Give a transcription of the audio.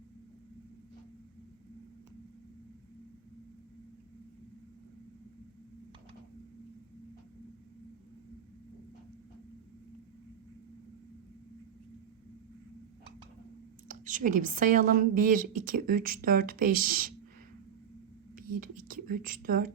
Şöyle bir sayalım. 1, 2, 3, 4, 5. 1, 2, 3, 4,